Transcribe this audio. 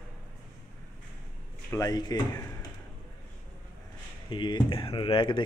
Ply के ये rack देख।